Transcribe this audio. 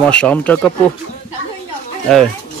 Mò sớm cho cấp bu.